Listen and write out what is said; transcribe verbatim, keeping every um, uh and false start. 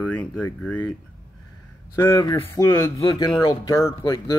It ain't that great. So if your fluid's looking real dark like this,